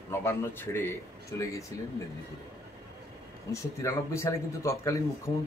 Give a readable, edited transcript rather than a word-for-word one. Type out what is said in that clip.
নবান্ন ছেড়ে চলে গিয়েছিলেন মেদিনীপুরে। 1993 সালে কিন্তু তৎকালীন মুখ্যমন্ত্রী।